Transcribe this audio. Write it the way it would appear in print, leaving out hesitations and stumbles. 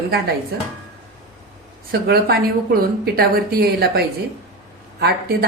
घालायचं. सगळं पाणी उकळून पिठावरती यायला पाहिजे. 8 ते 10.